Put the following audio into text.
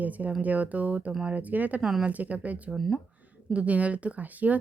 গিয়েছিলাম, যেহেতু তোমার আজকে একটা নর্মাল চেক আপের জন্য। দুদিন ধরে একটু কাশিও।